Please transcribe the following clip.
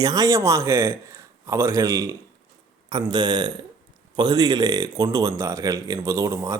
நியாயமாக அவர்கள் அந்த பகுதியிலே கொண்டு வந்தார்கள் என்பதோடு.